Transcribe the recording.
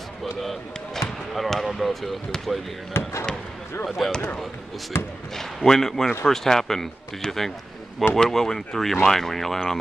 But I don't know if he'll play me or not. I doubt it, but we'll see. When it first happened, did you think what went through your mind when you're laying on